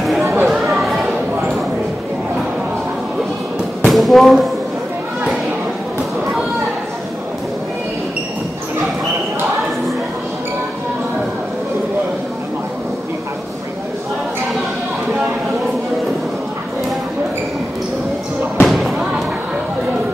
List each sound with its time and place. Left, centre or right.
0.2 s chatter: right
0.5 s chatter: centre
3.8 s a sound: centre
18.6 s music: centre